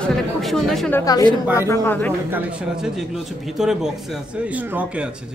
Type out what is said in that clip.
আসলে খুব সুন্দর সুন্দর কালেকশন এর বাইরেও আমাদের অনেক কালেকশন আছে যেগুলো হচ্ছে ভিতরে বক্সে আছে, স্টকে আছে।